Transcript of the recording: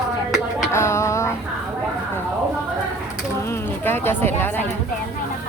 อ๋อ ใกล้จะเสร็จแล้วนะ ใส่หมูแดงให้นะคะ